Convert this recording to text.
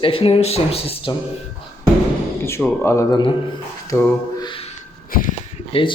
এখানে same system, কিছু আলাদা না। তো এই।